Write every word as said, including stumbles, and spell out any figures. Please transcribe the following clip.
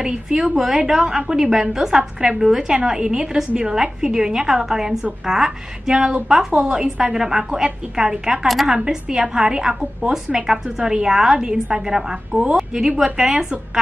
Review, boleh dong aku dibantu subscribe dulu channel ini, terus di like videonya kalau kalian suka. Jangan lupa follow Instagram aku et ikalika karena hampir setiap hari aku post makeup tutorial di Instagram aku. Jadi buat kalian yang suka